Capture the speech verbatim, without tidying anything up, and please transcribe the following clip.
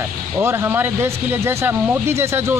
और हमारे देश के लिए जैसा मोदी जैसा जो।